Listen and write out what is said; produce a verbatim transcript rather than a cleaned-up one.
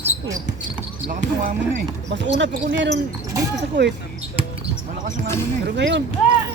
Malakas yung amo niya eh. Mas una pa ko niya nung dito sa Kuwait. Malakas yung amo niya eh. Pero ngayon,